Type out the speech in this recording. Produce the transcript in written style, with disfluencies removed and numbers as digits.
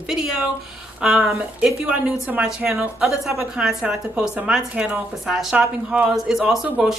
Video. If you are new to my channel, other type of content I like to post on my channel besides shopping hauls is also grocery.